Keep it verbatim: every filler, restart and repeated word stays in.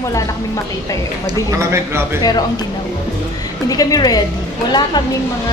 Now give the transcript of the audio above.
Wala na kaming makita eh. Madilim. Malamig, grabe. Pero ang ginawa. Hindi kami ready. Wala kaming mga